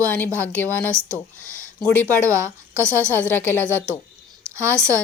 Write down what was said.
आणि भाग्यवान असतो. गुढीपाडवा कसा साजरा केला जातो? हा सण.